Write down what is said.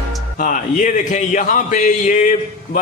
हाँ, ये देखें, यहाँ पे ये।